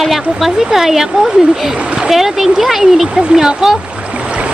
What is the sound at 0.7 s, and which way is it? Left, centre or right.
Speech, centre.